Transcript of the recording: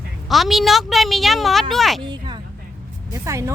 อ๋อมีนกด้วยมีย่ามอสด้วย มีค่ะ เดี๋ยวใส่นก